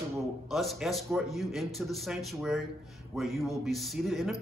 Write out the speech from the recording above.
Will us escort you into the sanctuary where you will be seated in the